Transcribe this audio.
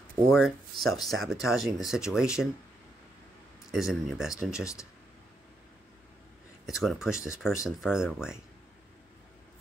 Or self-sabotaging the situation isn't in your best interest. It's going to push this person further away.